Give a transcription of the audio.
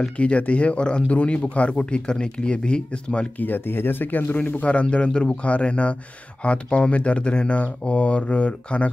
की जाती है और अंदरूनी बुखार को ठीक करने के लिए भी इस्तेमाल की जाती है। जैसे कि अंदरूनी बुखार, अंदर अंदर बुखार रहना, हाथ पाँव में दर्द रहना और खाना।